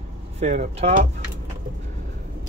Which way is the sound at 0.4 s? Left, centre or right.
Right.